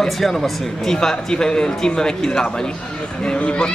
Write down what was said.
Anziano ma seguo. Tifa il team Vecchi Trapani. E ogni volta.